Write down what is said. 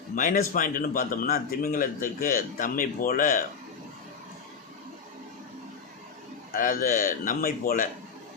Minus பாயிண்ட்டுன்னு பார்த்தோம்னா திமிங்கலத்துக்கு தம்மை போல, அதாவது நம்மை போல.